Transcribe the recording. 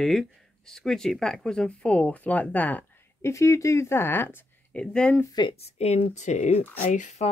Squidge it backwards and forth like that. If you do that, it then fits into a